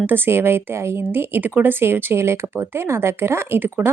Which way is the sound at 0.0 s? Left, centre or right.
Right.